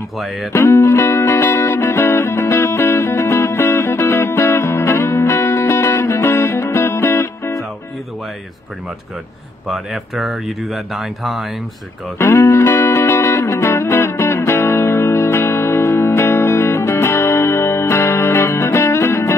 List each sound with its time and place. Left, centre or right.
0.5 s music: left
9.7 s speech: centre
12.2 s music: left